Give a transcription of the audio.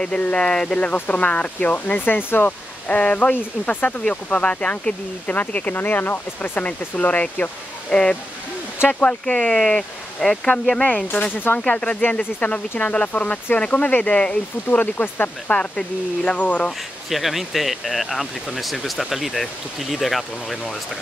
Del vostro marchio, nel senso voi in passato vi occupavate anche di tematiche che non erano espressamente sull'orecchio, c'è qualche cambiamento, nel senso anche altre aziende si stanno avvicinando alla formazione, come vede il futuro di questa parte di lavoro? Chiaramente Amplifon è sempre stata leader, tutti i leader aprono le nuove strade.